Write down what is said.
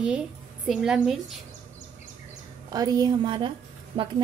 ये शिमला मिर्च और ये हमारा मखना।